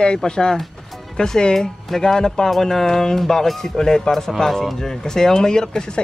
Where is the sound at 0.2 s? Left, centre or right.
Centre.